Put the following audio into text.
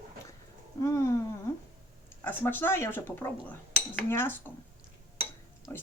А смачна, я вже попробувала. З м'яском. Ось.